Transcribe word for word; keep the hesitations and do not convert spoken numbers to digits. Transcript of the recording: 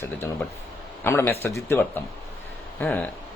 সেটের জন্য, বাট আমরা ম্যাচটা জিততে পারতাম। হ্যাঁ।